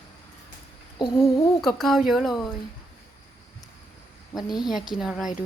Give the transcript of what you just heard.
โอ้โหกับข้าวเยอะเลย วันนี้เฮียกินอะไรดู